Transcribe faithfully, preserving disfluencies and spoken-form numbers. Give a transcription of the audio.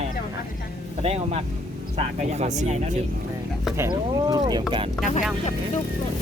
แสดงออกมาสากกระยามันใหญ่ๆแล้วนี่ แถมรุ่นเดียวกัน นะพี่น้อง.